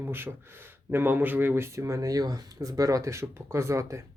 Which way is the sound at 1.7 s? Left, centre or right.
Right.